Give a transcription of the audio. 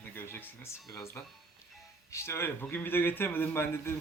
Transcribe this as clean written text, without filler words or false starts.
Göreceksiniz birazdan. İşte öyle. Bugün video getiremedim. Ben de dedim.